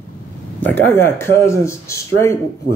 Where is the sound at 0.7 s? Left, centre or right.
Centre.